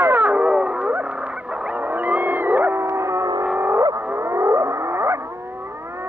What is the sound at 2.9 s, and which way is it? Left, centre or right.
Music, right.